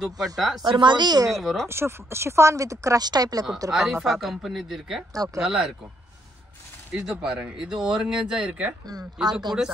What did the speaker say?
துப்பட்டா ஒரு மாதிரி வரும். Chiffon with crush டைப்ல கொடுத்துருக்காங்க. அரிஃபா கம்பெனி இது இருக்கு. நல்லா இருக்கும். இது பாருங்க, இது ஆர்கன்ஸா இருக்கு. இது கூட.